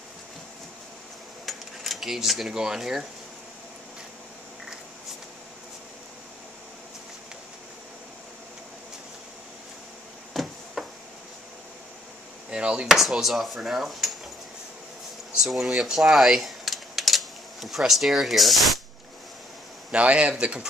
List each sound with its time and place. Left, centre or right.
1.4 s cutlery: centre
2.5 s speech: centre
10.3 s a sound: centre
12.4 s chop: centre
12.8 s speech: centre
15.4 s speech: centre
19.9 s speech: right